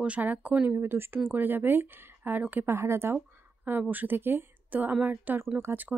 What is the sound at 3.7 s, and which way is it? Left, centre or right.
A woman's voice, right.